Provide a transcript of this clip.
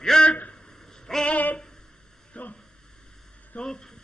Bieg! Stop! Stop! Stop!